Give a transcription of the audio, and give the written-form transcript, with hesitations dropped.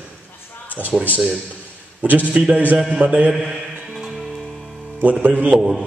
That's what he said. Well, just a few days after my dad went to be with the Lord,